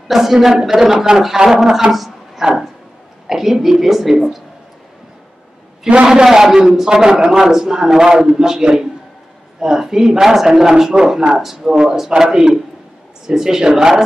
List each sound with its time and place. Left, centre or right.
0.1 s a man's voice: centre
6.0 s a man's voice: centre